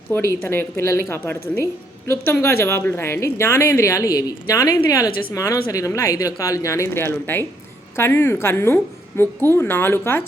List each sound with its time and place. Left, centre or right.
0.1 s a woman's voice: left